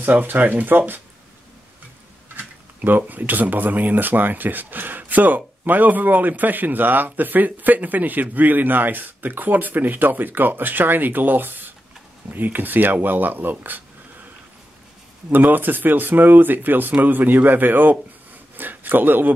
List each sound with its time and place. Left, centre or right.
0.0 s a man's voice: right
2.3 s a sound: right
3.1 s a man's voice: right
15.2 s a man's voice: right